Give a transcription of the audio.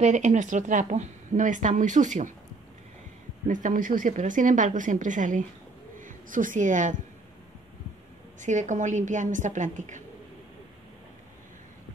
Ver en nuestro trapo no está muy sucio. No está muy sucio, pero sin embargo siempre sale suciedad. ¿Sí ve cómo limpia nuestra plantica?